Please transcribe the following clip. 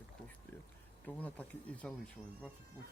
Коштує. То вона так і залишилась 28.